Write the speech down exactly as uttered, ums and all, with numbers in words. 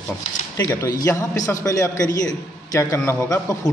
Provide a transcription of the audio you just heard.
ठीक है, तो यहाँ पे सबसे पहले आप करिए क्या करना होगा, आपको।